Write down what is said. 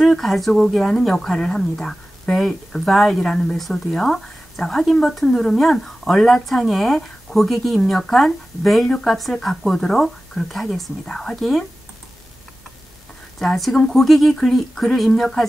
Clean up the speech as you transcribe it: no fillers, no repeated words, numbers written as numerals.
가지고 오게 하는 역할을 합니다. val이라는 method요. 자, 확인 버튼 누르면 얼라창에 고객이 입력한 value 값을 갖고 오도록 그렇게 하겠습니다. 확인. 자, 지금 고객이 글을 입력하지